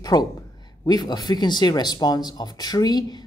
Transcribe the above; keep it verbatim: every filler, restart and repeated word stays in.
probe with a frequency response of three.